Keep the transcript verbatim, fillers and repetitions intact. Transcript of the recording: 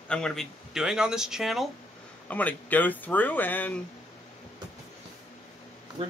I'm gonna be doing on this channel. I'm gonna go through and